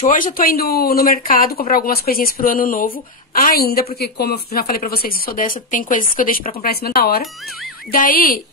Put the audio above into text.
Hoje eu tô indo no mercado comprar algumas coisinhas pro ano novo ainda, porque como eu já falei pra vocês, eu sou dessa, tem coisas que eu deixo pra comprar em cima da hora. Daí,